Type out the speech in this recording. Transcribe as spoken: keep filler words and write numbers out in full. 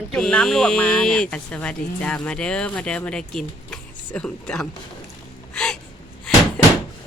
จุ่มน้ำลวกมาเนี่ย สวัสดีจ้ามาเด้อมาเด้อมาเด้อกินส้มตำ